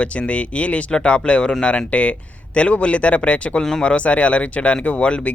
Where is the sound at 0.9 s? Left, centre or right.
Left.